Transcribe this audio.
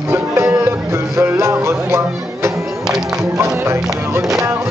De belle que je la reçois. L'épouvantail, je regarde.